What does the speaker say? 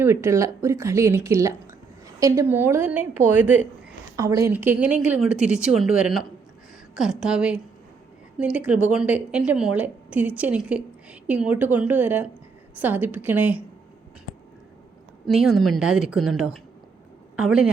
വിട്ടുള്ള ഒരു കളി എനിക്കില്ല. എന്റെ മോള് തന്നെ പോയത്, അവളെ എനിക്ക് എങ്ങനെയെങ്കിലും ഇങ്ങോട്ട് തിരിച്ചു കൊണ്ടുവരണം. കർത്താവേ, നിന്റെ കൃപ കൊണ്ട് എന്റെ മോളെ തിരിച്ചെനിക്ക് ഇങ്ങോട്ട് കൊണ്ടുവരാൻ സാധിപ്പിക്കണേ. നീ ഒന്നും മിണ്ടാതിരിക്കുന്നുണ്ടോ? അവളെ.